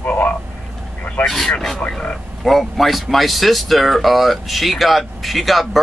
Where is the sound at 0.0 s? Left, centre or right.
Left.